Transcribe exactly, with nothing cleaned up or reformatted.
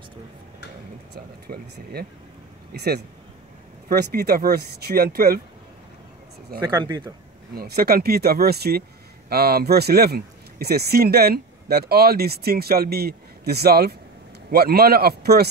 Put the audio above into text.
Um, it's twelve, he say, yeah? It says, First Peter verse three and twelve. It says, um, Second Peter. No, Second Peter verse three, um, verse eleven. It says, seeing then that all these things shall be dissolved, what manner of person